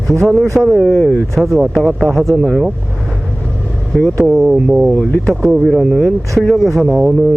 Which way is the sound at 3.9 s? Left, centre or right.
Centre.